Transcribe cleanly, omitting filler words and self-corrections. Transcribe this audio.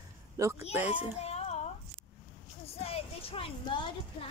Look, there's they are. Because they try and murder plants.